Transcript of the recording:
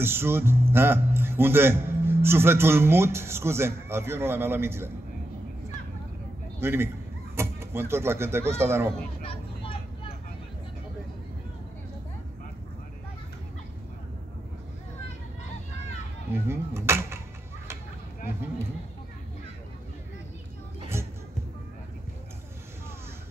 Sud, ha? Unde sufletul mut, scuze, avionul ăla mi-a luat mințile. Nu-i nimic. Mă întorc la cântecul ăsta, dar nu acum.